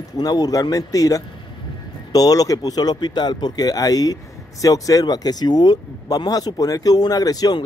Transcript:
Una vulgar mentira todo lo que puso el hospital, porque ahí se observa que si hubo, vamos a suponer que hubo una agresión.